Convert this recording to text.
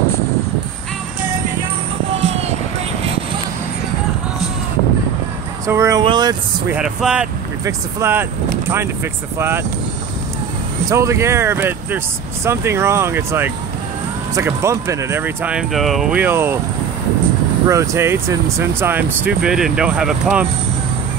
So we're in Willits. We had a flat. We fixed the flat. Kind of fixed the flat. It's holding air, but there's something wrong. It's like a bump in it every time the wheel rotates, and since I'm stupid and don't have a pump,